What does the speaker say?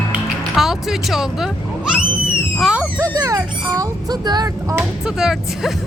6-3 oldu. 6-4, 6-4, 6-4.